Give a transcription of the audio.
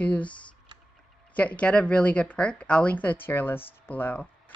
Get a really good perk. I'll link the tier list below.